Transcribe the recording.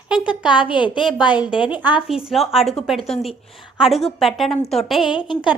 ఇంకా కావ్య అయితే బయలుదేరి ఆఫీస్లో అడుగు పెడుతుంది. అడుగు పెట్టడంతో ఇంకా.